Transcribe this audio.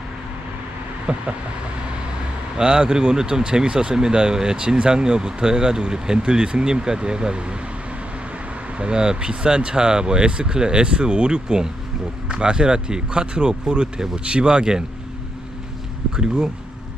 아, 그리고 오늘 좀 재밌었습니다. 예, 진상녀부터 해가지고 우리 벤틀리 승님까지 해가지고 제가 비싼 차 뭐 S560, 뭐 마세라티 콰트로 포르테, 뭐 지바겐, 그리고